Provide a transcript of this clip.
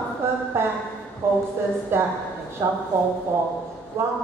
Shuffle back, coaster step, and shuffle forward. Rock.